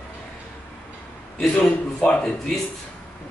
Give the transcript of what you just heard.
Este un lucru foarte trist.